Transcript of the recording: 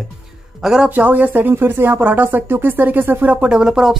अगर आप चाहो ये सेटिंग फिर से यहाँ पर हटा सकते हो। किस तरीके से, फिर आपको डेवलपर ऑप्शन।